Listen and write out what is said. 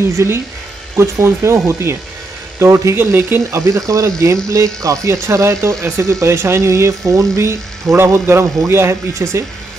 Usually कुछ phones में वो होती हैं, तो ठीक है। लेकिन अभी तक का मेरा गेम प्ले काफ़ी अच्छा रहा है, तो ऐसे कोई परेशानी नहीं हुई है। फ़ोन भी थोड़ा बहुत गर्म हो गया है पीछे से।